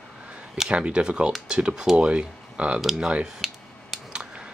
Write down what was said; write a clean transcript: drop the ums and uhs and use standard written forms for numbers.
It can be difficult to deploy the knife.